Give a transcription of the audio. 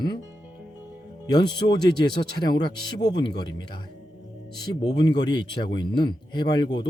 연수호재지에서 차량으로 약 15분 거리입니다. 15분 거리에 위치하고 있는 해발고도